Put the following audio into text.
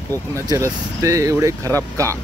कोकणाचे रस्ते एवढे खराब का?